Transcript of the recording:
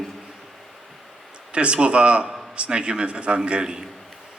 Te słowa znajdziemy w Ewangelii.